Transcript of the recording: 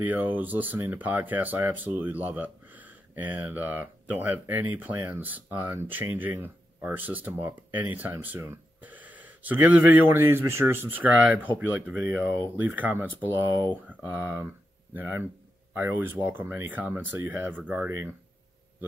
Videos, listening to podcasts. I absolutely love it. And don't have any plans on changing our system up anytime soon. So give the video one of these. Be sure to subscribe. Hope you like the video. Leave comments below. And I always welcome any comments that you have regarding the